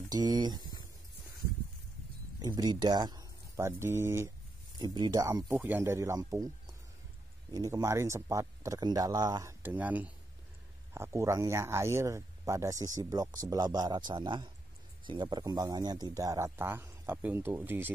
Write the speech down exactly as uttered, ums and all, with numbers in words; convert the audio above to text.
Di hibrida, padi hibrida ampuh yang dari Lampung ini kemarin sempat terkendala dengan kurangnya air pada sisi blok sebelah barat sana, sehingga perkembangannya tidak rata. Tapi untuk di